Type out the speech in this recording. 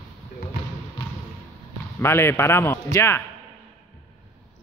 Vale, paramos. ¡Ya!